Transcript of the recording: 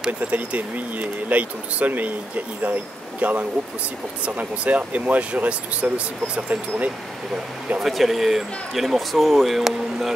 Pas une fatalité. Lui, là, il tourne tout seul, mais il garde un groupe aussi pour certains concerts. Et moi, je reste tout seul aussi pour certaines tournées. Et voilà. En fait, il y a les morceaux et on a